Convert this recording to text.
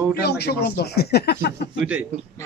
অংশগ্রহণ দরকার। দুইটাই।